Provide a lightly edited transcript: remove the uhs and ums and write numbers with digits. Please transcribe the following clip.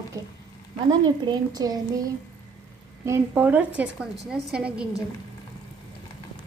Okay, మనం ఇప్పుడు ఏం చేయాలి? నేను పౌడర్ చేసుకొని వచ్చిన శనగింజలు.